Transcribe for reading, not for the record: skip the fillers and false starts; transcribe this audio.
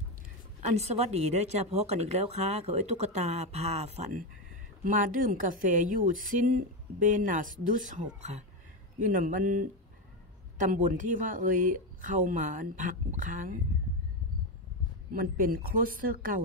อันสวัสดีเด้อจ้า พ้อกันอีกแล้วค่ะ กับเอื้อยตุ๊กตาพาฝัน มาดื่มกาแฟอยู่ซินเบนาสดุสฮอฟค่ะ อยู่นำอันตำบลที่ว่าเอื้อยเข้ามาอันพักค้าง มันเป็นโคลสเตอร์เก่า